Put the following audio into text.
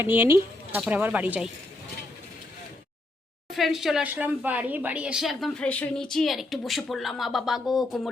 নিয়ে নিই, তারপরে আবার বাড়ি যাই। ফ্রেন্ডস, চলে আসলাম বাড়ি। বাড়ি এসে একদম ফ্রেশ হয়ে নিয়েছি আর একটু বসে পড়লাম। বাবা গো, কোমর।